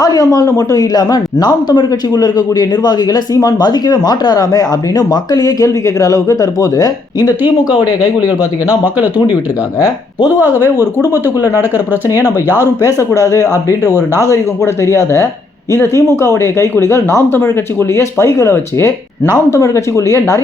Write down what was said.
காளியம்மாள்னு மட்டும் இல்லாம நாம் தமிழ் கட்சிக்குள்ள இருக்கக்கூடிய நிர்வாகிகளை சீமான் மதிக்கவே மாற்றாராமே அப்படின்னு மக்களையே கேள்வி கேட்கிற அளவுக்கு தற்போது இந்த திமுகவுடைய கைகூலிகள் பார்த்தீங்கன்னா மக்களை தூண்டி விட்டுருக்காங்க. பொதுவாகவே ஒரு குடும்பத்துக்குள்ள நடக்கிற பிரச்சனையை நம்ம யாரும் பேசக்கூடாது அப்படின்ற ஒரு நாகரிகம் கூட தெரியாத இந்த திமுகவுடைய கைக்கூலிகள் நாம் தமிழ் கட்சிக்குள்ளேயே ஸ்பைகளை வச்சு நாம் தமிழ் கட்சிக்குள்ளேயே நிறைய